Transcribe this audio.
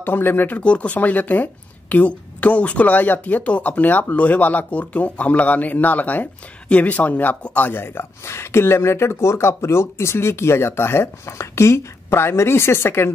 तो हम laminated core को समझ लेते हैं कि क्यों उसको लगाई जाती है, तो अपने आप लोहे वाला कोर क्यों हम लगाने ना लगाएं ये भी समझ में आपको आ जाएगा कि लेमिनेटेड कोर का प्रयोग इसलिए किया जाता है कि प्राइमरी से सेकेंडरी।